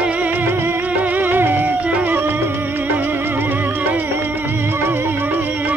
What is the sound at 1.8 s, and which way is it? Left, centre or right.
Music, right.